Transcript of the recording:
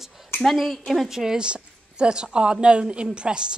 Many images that are known in Preston.